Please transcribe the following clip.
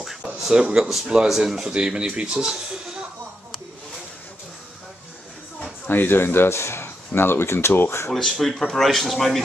So we've got the supplies in for the mini pizzas. How you doing, Dad? Now that we can talk. All this food preparation has made me